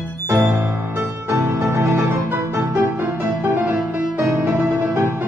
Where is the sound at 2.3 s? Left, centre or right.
Right.